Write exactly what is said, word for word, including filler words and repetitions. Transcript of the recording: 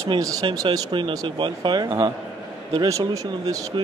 Means the same size screen as a Wildfire. Uh-huh. The resolution of this screen.